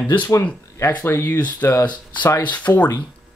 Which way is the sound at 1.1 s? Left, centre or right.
Left.